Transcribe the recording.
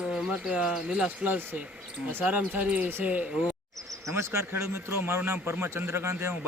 માટે આ લીલાશ પ્લસ છે, આ સારામાં સારી છે. હું નમસ્કાર ખેડૂત મિત્રો, મારું નામ પરમા ચંદ્રકાંત છે. હું.